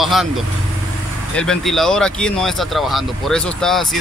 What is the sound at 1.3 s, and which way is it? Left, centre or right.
Speech, centre.